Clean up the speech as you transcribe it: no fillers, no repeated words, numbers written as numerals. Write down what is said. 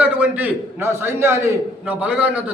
అటువంటి నా సైన్యాన్ని, నా బలగాన్ని అంత.